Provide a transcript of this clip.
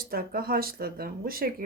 Dakika haşladım. Bu şekilde.